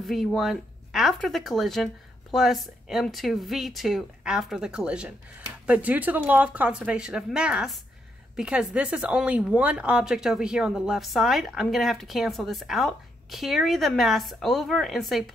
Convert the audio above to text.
V1 after the collision plus M2 V2 after the collision. But due to the law of conservation of mass, because this is only one object over here on the left side, I'm going to have to cancel this out, carry the mass over, and say